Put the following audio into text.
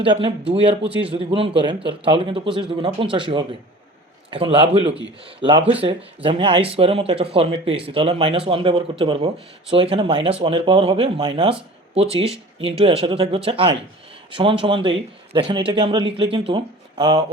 যদি আপনি 2 আর 25 যদি গুণন করেন, তাহলে কিন্তু 25 দুগুণা 50ই হবে। এখন লাভ হইলো কি? লাভ হয়েছে যে আমি আই স্কোয়ারের মতো একটা ফরম্যাট পেয়েছি, তাহলে -1 ব্যবহার করতে পারবো। সো এখানে -1-এর পাওয়ার হবে -25 ইন্টু এর সাথে থাকবে হচ্ছে আই, সমান সমান দেই। দেখেন, এটাকে আমরা লিখলে কিন্তু